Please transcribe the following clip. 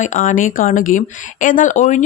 ആനയെ കാണുകയും എന്നാൽ ഒഴിഞ്ഞു.